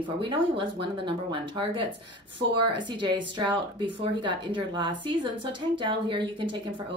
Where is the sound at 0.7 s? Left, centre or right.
Centre.